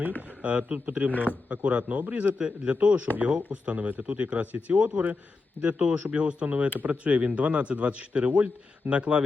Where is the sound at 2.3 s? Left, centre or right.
Centre.